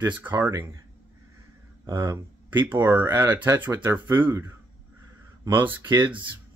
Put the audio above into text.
Discarding. People are out of touch with their food. Most kids